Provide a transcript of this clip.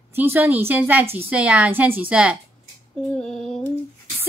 听说你现在几岁呀？你现在几岁？